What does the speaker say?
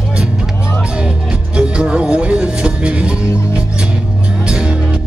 The girl waited for me.